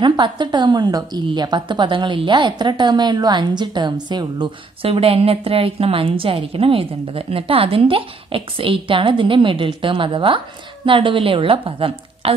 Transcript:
കാരണം 10 ടേം ഉണ്ടോ? ഇല്ല, 10 പദങ്ങളില്ല. എത്ര ടേമേ ഉള്ളൂ? 5 ടേംസേ ഉള്ളൂ. സോ ഇവിടെ n എത്ര ആയിരിക്കണം? 5 ആയിരിക്കണം എഴുതേണ്ടത്. എന്നിട്ട് അതിന്റെ x8 ആണ് ഇതിന്റെ മിഡിൽ ടേം അഥവാ നടുവിലെയുള്ള പദം. അത്.